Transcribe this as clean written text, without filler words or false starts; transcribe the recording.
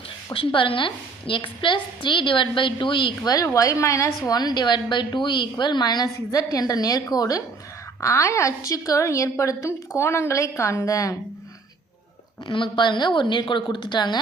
Question பாருங்கள். X plus 3 divide by 2 equal y minus 1 divide by 2 equal minus z என்ற நேர்கோடு ஆய அச்சுக்களுடன் ஏற்படுத்தும் கோணங்களை காண்க. நமக்கு பாருங்கள், ஒரு நேர்கோடு கொடுத்துட்டாங்க.